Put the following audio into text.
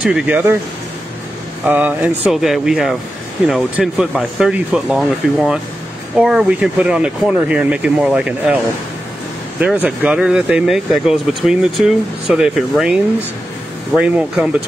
Two together, and so that we have, 10 foot by 30 foot long if we want, or we can put it on the corner here and make it more like an L. There is a gutter that they make that goes between the two so that if it rains, rain won't come between.